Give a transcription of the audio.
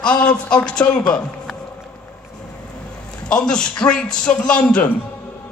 Of October, on the streets of London.